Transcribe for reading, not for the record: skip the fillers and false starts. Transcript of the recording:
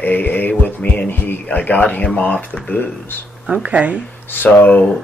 AA with me, and I got him off the booze. Okay. So